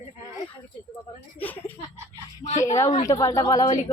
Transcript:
এরা উল্টো পাল্টা বলা বলি।